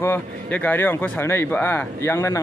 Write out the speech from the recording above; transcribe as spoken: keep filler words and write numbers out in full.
Ya gari angko salna iba yang na.